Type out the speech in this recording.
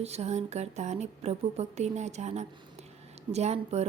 સહન કરતા અને પ્રભુભક્તિના જાન પર.